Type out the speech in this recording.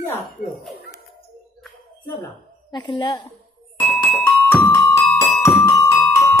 Siap, yo. Siap lah. Lah ghellâ'.